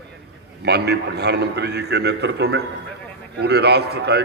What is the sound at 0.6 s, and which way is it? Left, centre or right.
A man's voice, right.